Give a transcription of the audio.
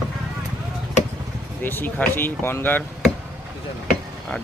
দেশি খাসি বনগাঁর। আর।